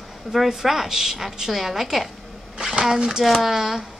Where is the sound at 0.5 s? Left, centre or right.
Centre.